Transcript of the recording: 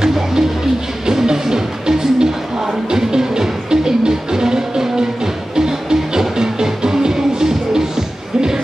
Let me introduce you to my party people in the club.